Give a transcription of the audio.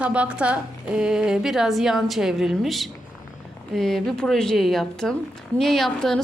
Tabakta biraz yan çevrilmiş bir projeyi yaptım. Niye yaptığını